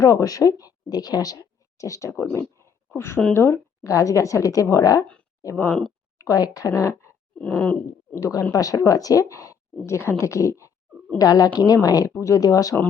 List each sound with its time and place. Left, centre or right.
0.0 s speech: left
2.6 s a sound: left
3.3 s a woman's voice: left
5.5 s speech: centre
6.1 s speech: left
7.3 s a sound: centre
8.1 s speech: left
9.8 s a woman's voice: left
11.2 s speech: left
12.1 s speech: left